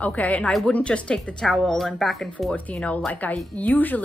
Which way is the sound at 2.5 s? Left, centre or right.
Left.